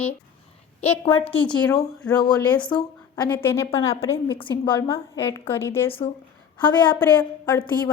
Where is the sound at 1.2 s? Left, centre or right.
Centre.